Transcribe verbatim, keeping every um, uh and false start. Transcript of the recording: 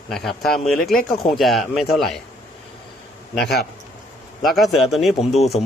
นะครับ ถ้ามือเล็กๆก็คงจะไม่เท่าไหร่ นะครับ แล้วก็เสือตัวนี้ผมดูสม